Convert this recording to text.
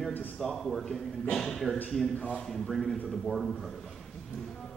To stop working and go prepare tea and coffee and bring it into the boardroom for everybody.